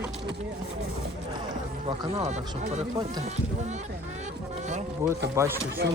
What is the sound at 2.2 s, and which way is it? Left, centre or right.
Speech, right.